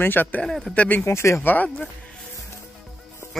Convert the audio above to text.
Até, né? Tá até bem conservado, né?